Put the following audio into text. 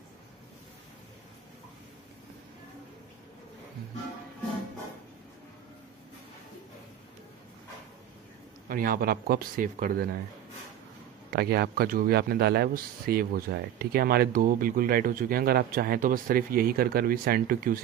और यहाँ पर आपको अब सेव कर देना है ताकि आपका जो भी आपने डाला है वो सेव हो जाए। ठीक है, हमारे दो बिल्कुल राइट हो चुके हैं। अगर आप चाहें तो बस सिर्फ यही कर कर भी send to QC।